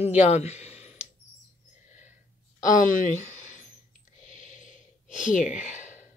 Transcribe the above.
Yeah. Here.